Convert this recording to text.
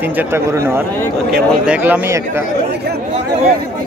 তিন চারটা গরু নেওয়ার, তো কেবল দেখলামই একটা।